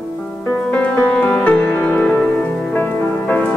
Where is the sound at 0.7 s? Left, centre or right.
Centre.